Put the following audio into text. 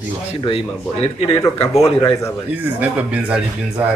Shindwa hii mambo. Inaitwa kaboli rice hapa. Hizi zinaitwa binzari binzari.